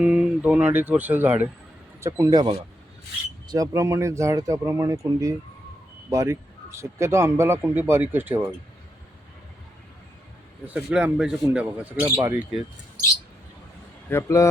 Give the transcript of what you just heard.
2-2.5 वर्ष झाड आहे. त्याच्या कुंड्या बघा, ज्याप्रमाणे झाड त्याप्रमाणे कुंडी बारीक. शक्यतो आंब्याला कुंडी बारीकच ठेवावी. हे सगळ्या आंब्याच्या कुंड्या बघा, सगळ्या बारीक आहेत. हे आपलं.